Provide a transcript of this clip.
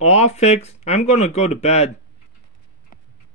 All fixed. I'm gonna go to bed.